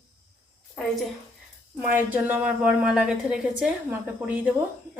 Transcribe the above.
আর এই যে মায়ের জন্য আমার বর মালা গেঁথে রেখেছে, মাকে পরিয়ে দেবো।